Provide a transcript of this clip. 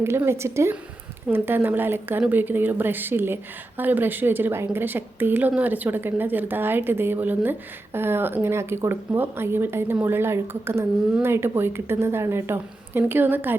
വെച്ചിട്ട് ഇങ്ങനത്തെ നമ്മൾ അലക്കാൻ ഉപയോഗിക്കുന്ന ഈ ഒരു ബ്രഷില്ലേ, ആ ഒരു ബ്രഷ് വെച്ചിട്ട് ഭയങ്കര ശക്തിയിലൊന്നും ഉരച്ചു കൊടുക്കണ്ട, ചെറുതായിട്ട് ഇതേപോലെ ഒന്ന് ഇങ്ങനെ ആക്കി കൊടുക്കുമ്പോൾ അതിന്റെ മുകളിലുള്ള അഴുക്കൊക്കെ നന്നായിട്ട് പോയി കിട്ടുന്നതാണ് കേട്ടോ. എനിക്ക് തോന്നുന്നു.